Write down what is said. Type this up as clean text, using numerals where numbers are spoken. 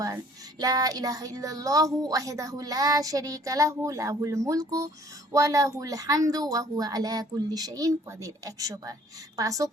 লা ইলাহা ইল্লাল্লাহু ওয়াহদাহু লা শারীকা লাহু লাহুল মুলকু ওয়া লাহুল হামদু ওয়া হুয়া আলা কুল্লি শাইইন কাদির 100 বার। পাঁচ।